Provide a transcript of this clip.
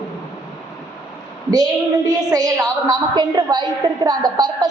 தேவனுடைய செயல், அவர் நமக்கென்று வைத்திருக்கிற அந்த பர்பஸ்.